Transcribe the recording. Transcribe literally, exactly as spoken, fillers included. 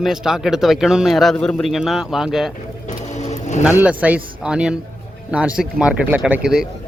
Stock எடுத்து வைக்கணும்னு யாராவது விரும்புகிறீங்கன்னா வாங்க. நல்ல சைஸ் ஆனியன் நாசிக் மார்க்கெட்டில் கிடைக்குது.